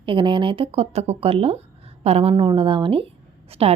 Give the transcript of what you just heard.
ఇక నేనైతే కొత్త కుక్కర్లో పరమాన్నం వండుదామని స్టార్ట్.